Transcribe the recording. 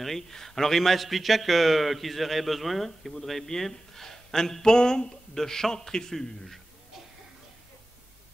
Alors, i m'a expliqué qu'i aurait besoin, qu'i voudrait bien une pompe de centrifuge.